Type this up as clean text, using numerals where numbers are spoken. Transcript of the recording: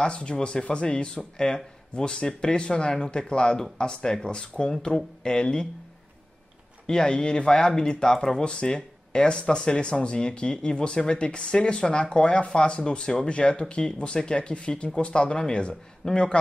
Fácil de você fazer isso é você pressionar no teclado as teclas Ctrl L e aí ele vai habilitar para você esta seleçãozinha aqui e você vai ter que selecionar qual é a face do seu objeto que você quer que fique encostado na mesa. No meu caso,